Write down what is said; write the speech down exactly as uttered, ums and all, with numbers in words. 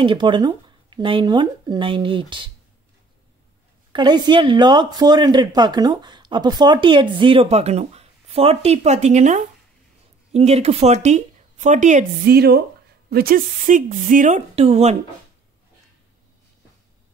இங்கே போடணும் nine one nine eight. கடைசியாக lock four hundred பார்க்கணும். அப்போ forty at zero பார்க்கணும். ஃபார்ட்டி பார்த்தீங்கன்னா இங்கே இருக்குது forty forty at zero which is six zero two one.